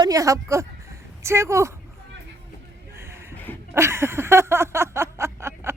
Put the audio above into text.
압권 최고.